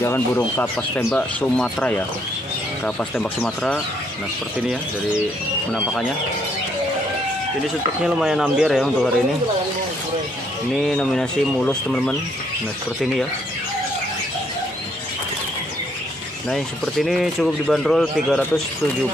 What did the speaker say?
Jangan burung kapas tembak Sumatera ya. Kapas tembak Sumatera. Nah, seperti ini ya dari penampakannya. Ini stoknya lumayan ambiar ya untuk hari ini. Ini nominasi mulus teman-teman. Nah, seperti ini ya. Nah, yang seperti ini cukup dibanderol 370.